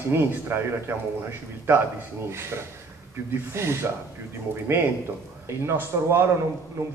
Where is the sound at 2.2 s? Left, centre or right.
Right.